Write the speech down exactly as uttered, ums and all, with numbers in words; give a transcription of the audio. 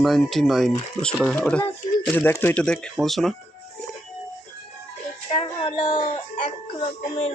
Ninety nine, দুশো টাকা ওটা। আচ্ছা দেখ তো, এটা দেখ বলছো না। এটা হলো এক রকমের।